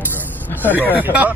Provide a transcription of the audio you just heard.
Mon gars.